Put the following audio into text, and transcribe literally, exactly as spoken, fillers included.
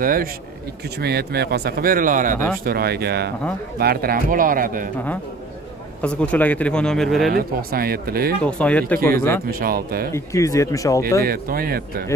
Ikki uch ming yetmay qolsa qilib berilaveradi uch to'rt oyga. Barter ham bo'laveradi. Aha. Qiziquvchilarga telefon nomer beraylik. To'qson yettilik to'qson yetti ikki yuz yetmish olti ikki yuz yetmish olti ellik yetti o'n yetti.